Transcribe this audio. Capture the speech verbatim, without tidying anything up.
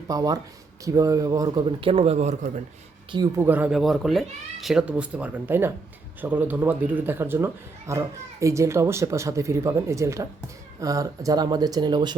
পাওয়ার, কীভাবে ব্যবহার করবেন, কেন ব্যবহার করবেন, কী উপকার হয় ব্যবহার করলে সেটা তো বুঝতে পারবেন, তাই না? সকলকে ধন্যবাদ ভিডিওটি দেখার জন্য। আর এই জেলটা অবশ্যই আপনার সাথে ফ্রি পাবেন এই জেলটা। আর যারা আমাদের চ্যানেল অবশ্যই।